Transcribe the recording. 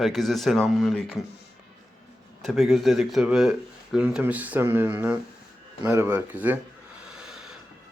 Herkese selamünaleyküm. Tepegöz dedektör ve görüntüleme sistemlerinden merhaba herkese.